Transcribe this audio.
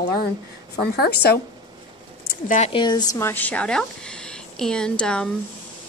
Learn from her. So that is my shout out. And